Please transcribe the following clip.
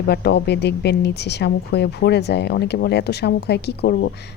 বা টবে দেখবেন নিচে শামুক হয়ে ভরে যায়। অনেকে বলে এত শামুক হয় কি করব।